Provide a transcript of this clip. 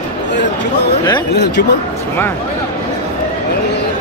¿Eh? ¿Él es el Chuma? Chuma.